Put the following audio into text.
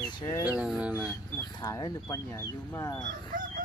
Một thải được bao nhiêu mà.